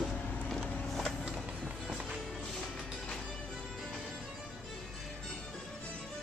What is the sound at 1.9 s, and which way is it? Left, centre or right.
Music, centre.